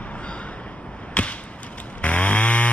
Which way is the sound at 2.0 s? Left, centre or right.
Left.